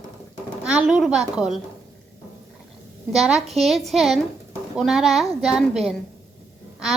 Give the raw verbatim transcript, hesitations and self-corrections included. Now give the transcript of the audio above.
আলুর বাকল। যারা খেয়েছেন ওনারা জানবেন।